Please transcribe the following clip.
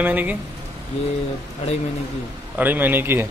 महीने की? ये 2.5 महीने की है। 2.5 महीने की है।